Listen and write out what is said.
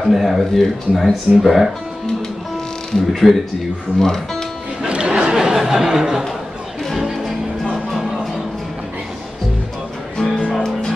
To have it here tonight, it's in the back. We would trade it to you for money.